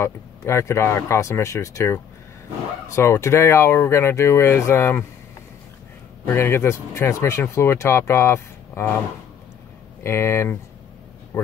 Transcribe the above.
cause some issues too. So today all we're gonna do is we're gonna get this transmission fluid topped off, and we're